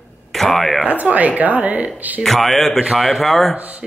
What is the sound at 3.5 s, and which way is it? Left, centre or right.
Speech, right.